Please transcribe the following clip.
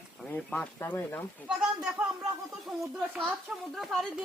আমি first time এলাম। বাগান দেখো, আমরা কত সমুদ্র, সাত সমুদ্র পাড়ি।